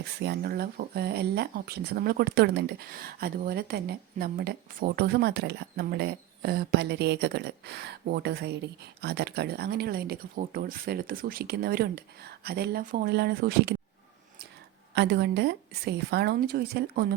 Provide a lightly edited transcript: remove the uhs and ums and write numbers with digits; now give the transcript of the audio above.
ചെയ്യാനുള്ള എല്ലാ ഓപ്ഷൻസും നമ്മൾ കൊടുത്തു വിടുന്നുണ്ട്. അതുപോലെ തന്നെ നമ്മുടെ ഫോട്ടോസ് മാത്രമല്ല, നമ്മുടെ പല രേഖകൾ, voters ID, Aadhaar card, അങ്ങനെയുള്ളതിന്റെയൊക്കെ photos എടുത്ത് സൂക്ഷിക്കുന്നവരുണ്ട്. അതെല്ലാം ഫോണിലാണ് സൂക്ഷിക്കുന്നത്. അതുകൊണ്ട് സേഫാണോ എന്ന് ചോദിച്ചാൽ ഒന്നും.